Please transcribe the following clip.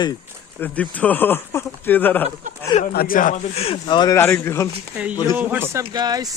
দীপ্ত treasurer. আচ্ছা, আমাদের আরেকজন। Hey yo, what's up guys?